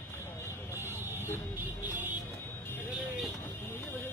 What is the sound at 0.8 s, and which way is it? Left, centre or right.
Vehicle, right.